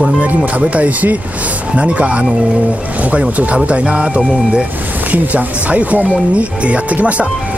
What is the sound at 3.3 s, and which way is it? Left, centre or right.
Speech, right.